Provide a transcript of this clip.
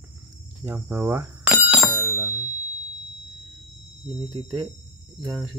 Yang bawah saya ulangi, ini titik yang